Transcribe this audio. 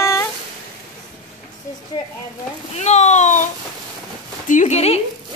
Sister ever. No. Do you get it?